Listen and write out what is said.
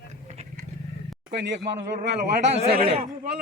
एक माणूस राहिला वाढा ना सगळे.